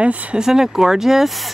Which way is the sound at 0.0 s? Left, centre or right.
Right.